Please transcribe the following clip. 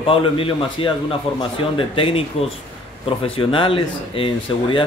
Pablo Emilio Macías, una formación de técnicos profesionales en seguridad.